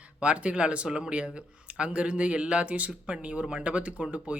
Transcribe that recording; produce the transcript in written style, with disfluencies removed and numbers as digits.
வார்த்தைகளால் சொல்ல முடியாது. அங்கேருந்து எல்லாத்தையும் ஷிஃப்ட் பண்ணி ஒரு மண்டபத்துக்கு கொண்டு போய்.